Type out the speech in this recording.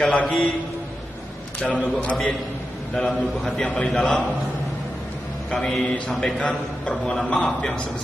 Sekali lagi, dalam lubuk hati yang paling dalam, kami sampaikan permohonan maaf yang sebesar.